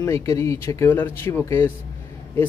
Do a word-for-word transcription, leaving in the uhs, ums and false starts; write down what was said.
Maker y chequeo el archivo que es